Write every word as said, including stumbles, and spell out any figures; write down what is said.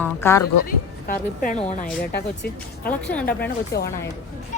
Cargo cargo ഇപ്പോഴാണ് on ആയത് കേട്ടാ. കൊച്ച് കളക്ഷൻ കണ്ടപ്പോഴാണ് കൊച്ച് ഓൺ ആയത്.